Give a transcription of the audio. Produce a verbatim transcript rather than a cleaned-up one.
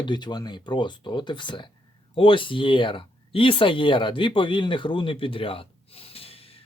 Вони просто, от і все. Ось Єра. Іса Єра, дві повільних руни підряд.